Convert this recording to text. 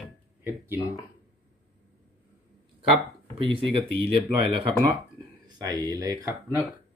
เฮ็ดกิน ครับ พี่ซีก็ตีเรียบร้อยแล้วครับเนาะ ใส่เลยครับเนาะ